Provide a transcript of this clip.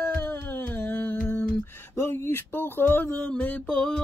לא ישפוך אדם.